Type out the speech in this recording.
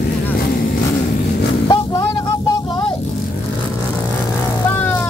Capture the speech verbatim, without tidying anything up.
บอกร้อยนะครับบอกร้อย